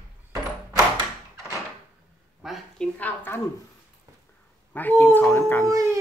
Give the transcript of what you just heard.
มากินข้าวกัน มากินข้าวนำกัน